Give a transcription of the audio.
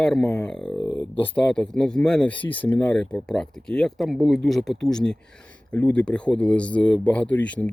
Карма, достаток. Ну, в мене всі семінари по практиці. Як там були дуже потужні люди, приходили з багаторічним.